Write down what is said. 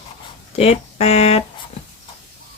78